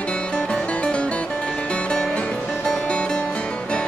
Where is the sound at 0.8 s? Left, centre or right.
Left.